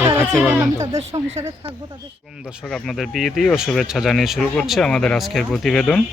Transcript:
থাকতে পারবেন তো? তাদের সংসারে থাকবো তাদের। দর্শক, আপনাদের প্রীতি ও শুভেচ্ছা জানিয়ে শুরু করছে আমাদের আজকের প্রতিবেদন।